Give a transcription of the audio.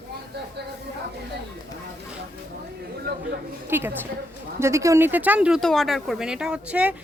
ঠিক আছে, যদি কেউ নিতে চান দ্রুত অর্ডার করবেন। এটা হচ্ছে।